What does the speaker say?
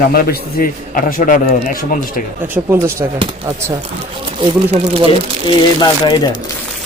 আমরা বেচতেছি 2800 টাকা ডজন, 150 টাকা। 150 টাকা। আচ্ছা, এগুলো সম্পর্কে বলেন। এই মালটা এটা।